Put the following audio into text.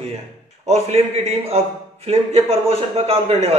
है और फिल्म की टीम अब फिल्म के प्रमोशन पर काम करने वाली।